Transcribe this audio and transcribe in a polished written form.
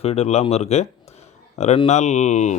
Feed இல்லாமல் இருக்குது. 2 நாள்.